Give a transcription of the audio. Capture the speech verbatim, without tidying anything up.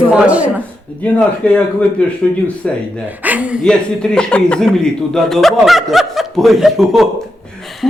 Смачно. Дінашка, як вип'єш, тоді все йде. Якщо трішки землі туди додати, пойдет.